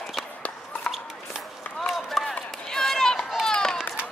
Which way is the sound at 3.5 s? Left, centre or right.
Centre.